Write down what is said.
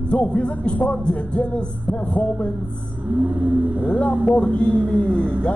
So, wir sind gespannt. Dennis Performance Lamborghini.